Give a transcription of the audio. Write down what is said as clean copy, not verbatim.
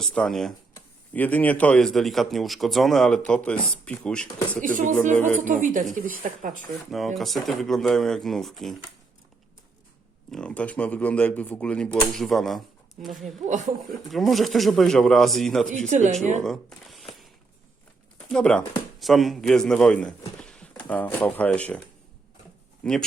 Stanie. Jedynie to jest delikatnie uszkodzone, ale to jest pikuś. Kasety Jeszcze ledwo wyglądają jak co to widać, nówki. kiedy się tak patrzy. No, kasety wyglądają jak nówki. No, taśma wygląda, jakby w ogóle nie była używana. Może nie było w ogóle. No, może ktoś obejrzał raz i na tym się I tyle, skończyło. Nie? No. Dobra, są Gwiezdne Wojny na VHS-ie. Nie.